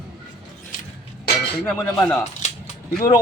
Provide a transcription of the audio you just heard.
Pero tingnan mo naman, oh. Siguro.